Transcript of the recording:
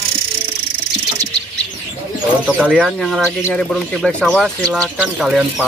Untuk kalian yang lagi nyari burung ciblek sawah, silahkan kalian